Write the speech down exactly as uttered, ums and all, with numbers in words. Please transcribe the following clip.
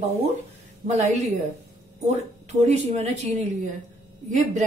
Bowl मलाई ली है और थोड़ी सी मैंने चीनी ली है। ये ब्रेड।